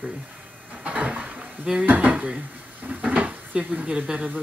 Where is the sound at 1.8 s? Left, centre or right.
Right.